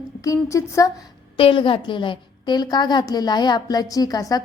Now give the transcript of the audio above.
किंचितसं तेल घातलेलं आहे. तेल का घातलेलं आहे? आपला चीक असा.